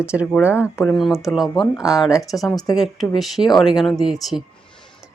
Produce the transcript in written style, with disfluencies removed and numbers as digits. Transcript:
মরিচের গুঁড়া, পরিমাণ মতো লবণ আর 1 চা চামচ থেকে একটু বেশি অরিগানো দিয়েছি।